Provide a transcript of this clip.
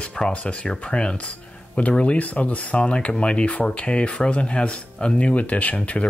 Process your prints. With the release of the Sonic Mighty 4K, Phrozen has a new addition to their